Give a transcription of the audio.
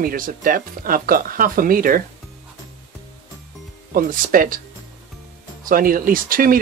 Meters of depth. I've got half a meter on the spit, so I need at least 2